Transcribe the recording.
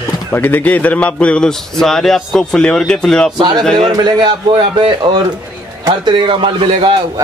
बाकी देखिए इधर मैं आपको देखो तो सारे आपको फ्लेवर के फ्लेवर आपको सारे फ्लेवर मिलेंगे आपको यहाँ पे, और हर तरीके का माल मिलेगा।